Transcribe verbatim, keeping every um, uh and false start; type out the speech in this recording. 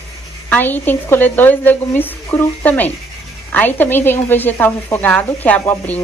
Aí tem que escolher dois legumes crus também. Aí também vem um vegetal refogado, que é a abobrinha.